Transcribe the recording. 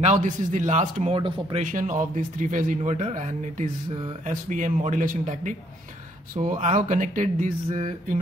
Now this is the last mode of operation of this three-phase inverter, and it is SVM modulation technique. So I have connected this